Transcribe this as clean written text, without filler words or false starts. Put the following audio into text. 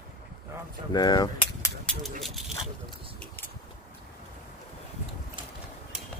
No.